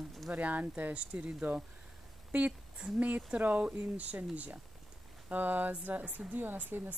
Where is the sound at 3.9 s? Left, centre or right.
Right.